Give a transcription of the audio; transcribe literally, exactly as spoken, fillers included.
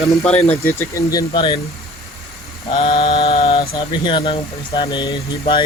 Ganun pa rin, nagche-check engine pa rin. Ah, sabi nga ng Pakistani, he buy.